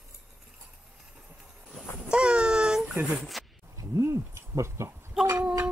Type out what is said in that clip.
짠! 맛있다.